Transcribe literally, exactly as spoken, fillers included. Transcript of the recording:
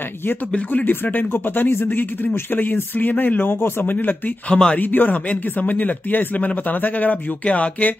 ये तो बिल्कुल ही डिफरेंट है, इनको पता नहीं जिंदगी कितनी मुश्किल है ये, इसलिए ना इन लोगों को समझ नहीं लगती, हमारी भी और हमें इनकी समझ नहीं लगती है। इसलिए मैंने बताना था कि अगर आप यूके आके।